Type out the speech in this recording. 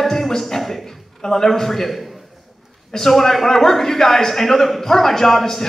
That day was epic, and I'll never forget it. And so when I work with you guys, I know that part of my job is to